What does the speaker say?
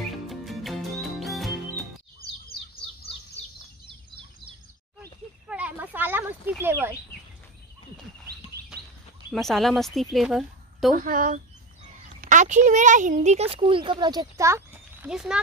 पड़ा है मसाला मस्ती फ्लेवर। मसाला मस्ती फ्लेवर तो हाँ, एक्चुअली मेरा हिंदी का स्कूल का प्रोजेक्ट था जिसमें।